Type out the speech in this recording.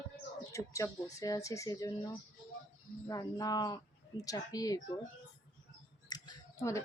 চুপচাপ বসে আছি, সেজন্য রান্না চাপিয়ে তোমাদের।